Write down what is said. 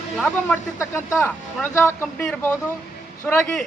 ಲಾಭ ಮಾಡ್ತಿರ್ತಕ್ಕಂಥ ಹುಣಜ ಕಂಪ್ನಿ ಇರ್ಬೋದು, ಸುರಗಿ.